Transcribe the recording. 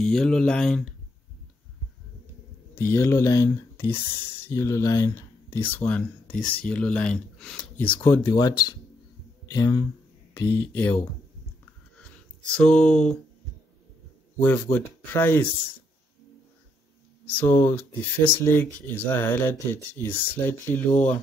Yellow line, the yellow line, this yellow line, this one, this yellow line is called the what? MBL. So we've got price. So the first leg, as I highlighted, is slightly lower.